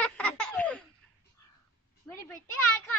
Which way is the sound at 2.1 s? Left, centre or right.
Centre.